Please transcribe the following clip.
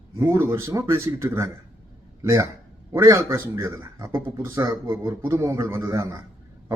100 வருஷமா பேசிக்கிட்டு இருக்கிறாங்க இல்லையா? ஒரே ஆள் பேச முடியாதுல்ல. அப்பப்போ புதுசாக ஒரு புதுமுகங்கள் வந்துதானா.